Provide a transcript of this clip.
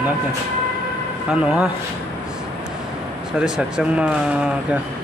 Na khe. Ano ha. Sari sakchangma khe.